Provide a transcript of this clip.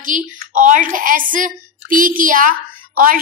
कि Alt S P किया, alt.